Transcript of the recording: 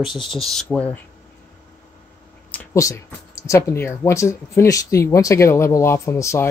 Versus just square. We'll see. It's up in the air. Once I get a level off on the side.